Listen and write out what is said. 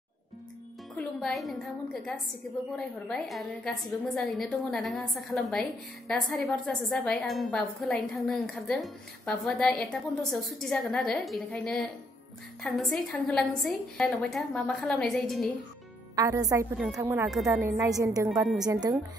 खुलुमबाय नोंथांमोनखौ गासिखौबो बरायहरबाय आरो गासिबो मोजाङैनो दङ होननानै आं आसा खालामबाय। दा 12:30सो जाबाय, आं बाबुखौ लायनो थांनो ओंखारदों। बाबुआ दा 1:15सोआव सुटि जागोन आरो बेनिखायनो थांनोसै, थांहोलांनोसै। नायलांबाय था मा मा खालामनाय जायो दिनै। आरो जायफोर नोंथांमोना गोदानै नायजेनदों बा नुजेनदों।